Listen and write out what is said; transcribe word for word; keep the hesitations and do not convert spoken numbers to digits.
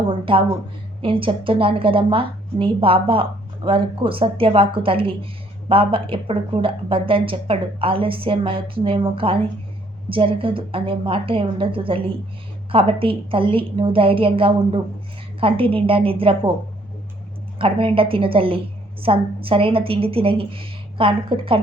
ఉంటావు. నేను చెప్తున్నాను కదమ్మా, నీ బాబా వరకు సత్యవాక్కు తల్లి. బాబా ఎప్పుడు కూడా అబద్ధం చెప్పడు. ఆలస్యం అవుతుందేమో కానీ జరగదు అనే మాట ఉండదు తల్లి. కాబట్టి తల్లి, నువ్వు ధైర్యంగా ఉండు. కంటి నిండా నిద్రపో, కడుపు నిండా తిను తల్లి. సరైన తిండి తినగి కనుక.